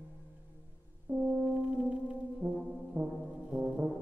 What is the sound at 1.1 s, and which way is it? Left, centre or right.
Brass instrument, right.